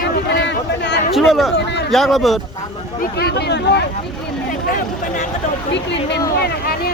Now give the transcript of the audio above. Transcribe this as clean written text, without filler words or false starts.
คิดว่าละยางระเบิด มีกลิ่นเหม็นด้วย มีกลิ่นเหม็นด้วยนะคะเนี่ย